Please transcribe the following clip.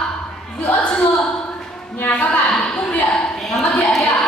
Giữa trưa nhà các bạn bị cúp điện và mất điện đi ạ.